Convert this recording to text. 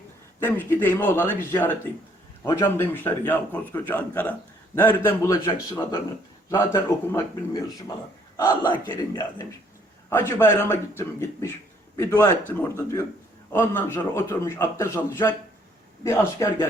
Demiş gideyim oğlanı bir ziyaret edeyim. Hocam demişler ya koskoca Ankara nereden bulacaksın adamı? Zaten okumak bilmiyorsun falan. Allah kerim ya demiş. Hacı Bayram'a gittim gitmiş. Bir dua ettim orada diyor. Ondan sonra oturmuş abdest alacak. Bir asker gelmiş.